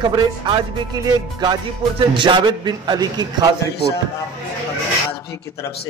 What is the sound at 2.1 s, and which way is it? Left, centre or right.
A man's voice, right.